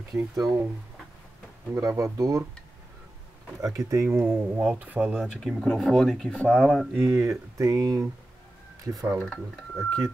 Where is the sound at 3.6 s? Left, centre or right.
Right; by 5.3 s centre.